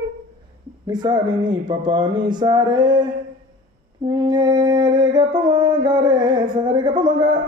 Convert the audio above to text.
ନି ସା ନି ନି ପ ପ ନି ସା ରେ, ରେ ଗ ପ ମ ଗ ରେ ସା ରେ ଗ ପ ମ ଗ।